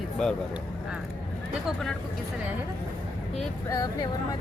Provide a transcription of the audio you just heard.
बरं बरं बरं. हां, ते कोकोनट कुकीज सगळे आहेत. हे फ्लेवरमध्ये.